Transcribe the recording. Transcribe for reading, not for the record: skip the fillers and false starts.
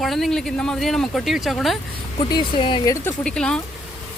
குழந்தைங்களுக்கு இந்த மாதிரியே நம்ம கொட்டி வச்சா கூட குட்டி எடுத்து குடிக்கலாம்.